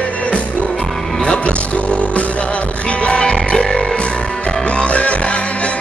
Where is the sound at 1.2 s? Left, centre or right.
Left.